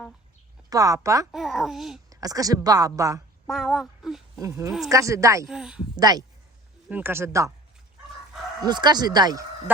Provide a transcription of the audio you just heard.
Папа. А скажи баба. Баба. Угу. Скажи дай. Дай. Він каже да. Ну скажи дай.